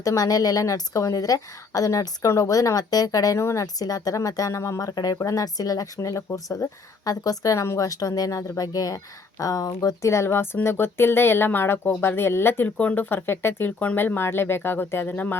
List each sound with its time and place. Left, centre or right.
0.0 s speech: left
10.2 s speech: left